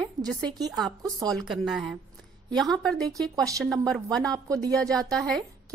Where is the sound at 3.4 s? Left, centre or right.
Centre.